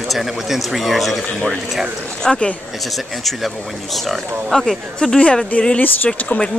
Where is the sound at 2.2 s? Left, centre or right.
Centre.